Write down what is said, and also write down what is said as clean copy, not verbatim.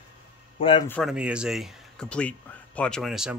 What I have in front of me is a complete pot joint assembly.